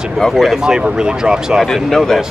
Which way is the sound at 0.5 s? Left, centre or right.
Centre.